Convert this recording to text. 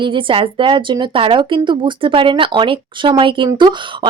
যে চার্জ দেওয়ার জন্য, তারাও কিন্তু বুঝতে পারে না। অনেক সময় কিন্তু।